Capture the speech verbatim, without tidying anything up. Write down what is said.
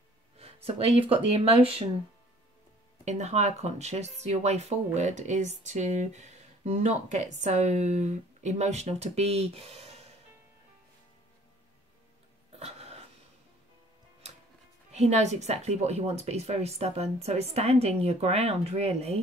So where you've got the emotion in the higher conscious, your way forward is to not get so emotional, to be, he knows exactly what he wants, but he's very stubborn. So it's standing your ground, really.